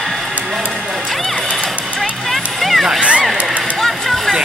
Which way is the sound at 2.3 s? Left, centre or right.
Centre.